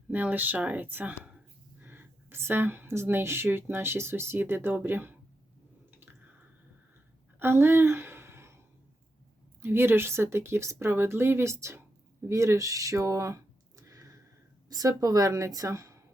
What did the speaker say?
Не лишається. Все знищують наші сусіди добрі. Але віриш все-таки в справедливість, віриш, що все повернеться.